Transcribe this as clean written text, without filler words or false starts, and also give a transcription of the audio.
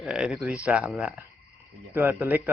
นี่ตัวที่สามละ ตัวเล็กก็